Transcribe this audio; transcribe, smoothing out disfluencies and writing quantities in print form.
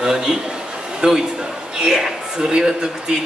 何？ドイツだ。いや、それは特定。